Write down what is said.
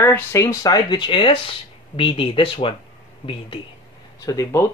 Same side, which is BD. This one, BD. So they both